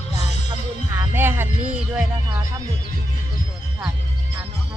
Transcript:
การทำบุญหาแม่ฮันนี่ด้วยนะคะทำบุญอุทิศส่วนกุศลค่ะหาแม่ฮัน